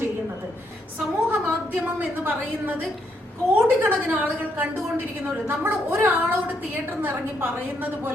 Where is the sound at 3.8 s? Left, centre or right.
Right.